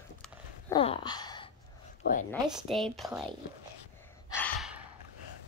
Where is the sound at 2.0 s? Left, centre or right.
Left.